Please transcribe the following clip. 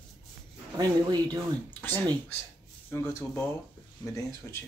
Remy, what are you doing? Remy. What's up? You wanna go to a ball? I'm gonna dance with you.